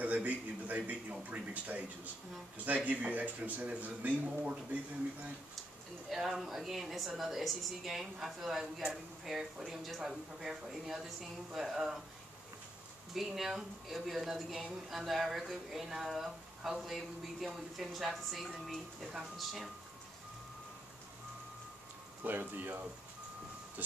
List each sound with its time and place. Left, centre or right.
0.0 s a sound: right
1.1 s speech: right
6.0 s speech: centre
13.1 s speech: centre
22.2 s speech: right